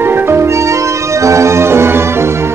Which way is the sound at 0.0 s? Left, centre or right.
Right.